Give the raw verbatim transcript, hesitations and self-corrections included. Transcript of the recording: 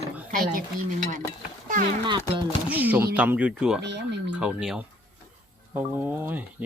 ใครจะตีแมงวัน เหม็นมากเลยเหรอ ไม่มี ส้มตำยั่ว แล้วไม่มี ๆข้าวเหนียว โอ้ย